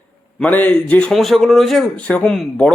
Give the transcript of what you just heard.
মানে যে সমস্যাগুলো রয়েছে সেরকম বড়।